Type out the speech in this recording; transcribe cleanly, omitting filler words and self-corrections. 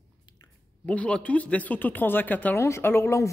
Bonjour à tous, des Autotransat Catalange. Alors là, on